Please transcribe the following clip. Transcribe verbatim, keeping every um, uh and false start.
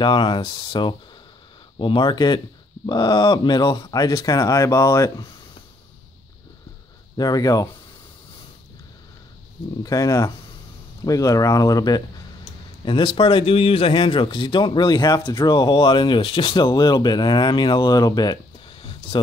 Down on us. So we'll mark it about middle. I just kind of eyeball it. There we go. Kind of wiggle it around a little bit. And this part I do use a hand drill because you don't really have to drill a whole lot into it. It's just a little bit, and I mean a little bit. So.